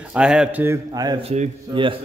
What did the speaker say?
I have two. I have two. Yeah.